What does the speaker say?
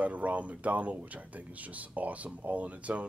Of Ronald McDonald, which I think is just awesome all on its own.